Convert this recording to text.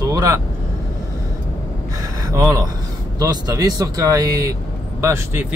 Ono, dosta visoka i baš ti.